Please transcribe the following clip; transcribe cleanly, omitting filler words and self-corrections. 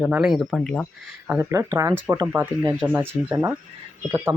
சொன்னாலும் இது பண்ணலாம். அதே போல் டிரான்ஸ்போர்ட்டும் பார்த்தீங்கன்னு சொன்னாச்சுன்னு சொன்னால் இப்போ.